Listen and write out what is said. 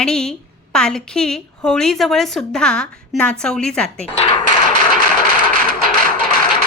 आणि पालखी होळीजवळसुद्धा नाचवली जाते.